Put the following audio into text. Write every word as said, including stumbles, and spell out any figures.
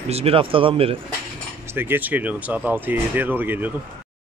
Biz bir haftadan beri işte geç geliyordum, saat altıya yediye doğru geliyordum.